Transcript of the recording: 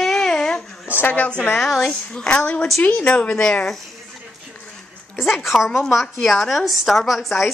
Yeah. Let's check out some Allie. Allie, what you eating over there? Is that caramel macchiato? Starbucks ice?